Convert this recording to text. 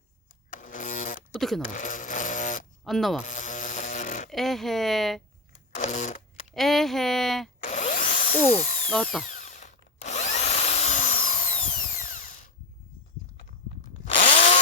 어떻게 나와? 안 나와. 에헤. 에헤. 오, 나왔다.